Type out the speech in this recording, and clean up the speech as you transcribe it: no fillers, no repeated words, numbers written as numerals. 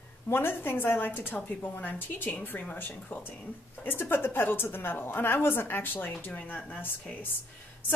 One of the things I like to tell people when I'm teaching Freemotion quilting is to put the pedal to the metal, and I wasn't actually doing that in this case.